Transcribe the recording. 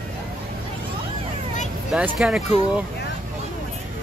That's kind of cool.